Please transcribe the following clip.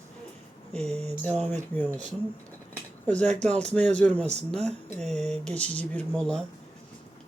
Devam etmiyor olsun. Özellikle altına yazıyorum aslında. Geçici bir mola.